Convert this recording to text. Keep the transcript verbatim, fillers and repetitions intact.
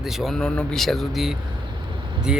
অন্য অন্য ভিসা যদি দিয়ে।